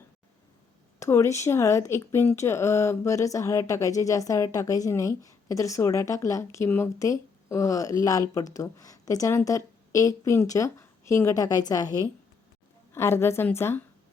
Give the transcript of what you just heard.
थोडीशी हळद, एक पिंच बरंच हळद टाकायची, जास्त हळद टाकायची नाही, नाहीतर सोडा टाकला की मग ते लाल पडतो. त्याच्यानंतर एक पिंच हिंग टाकायचं आहे, अर्धा चमचा.